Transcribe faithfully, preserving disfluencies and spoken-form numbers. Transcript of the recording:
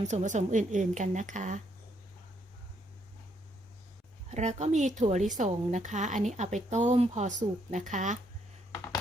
ส่วนผสมอื่นๆกันนะคะ แล้วก็มีถั่วลิสงนะคะ อันนี้เอาไปต้มพอสุกนะคะ